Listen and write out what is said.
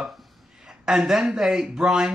And then they brine.